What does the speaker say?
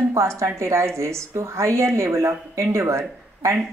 Constantly rises to higher level of endeavor and.